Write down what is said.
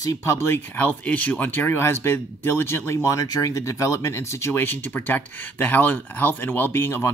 Public health issue. Ontario has been diligently monitoring the development and situation to protect the health and well-being of